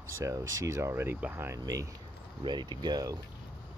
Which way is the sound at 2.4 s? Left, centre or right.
Right.